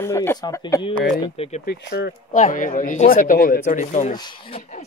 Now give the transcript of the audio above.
It's up to you. You can take a picture. What? You just have to hold it. It's already filming.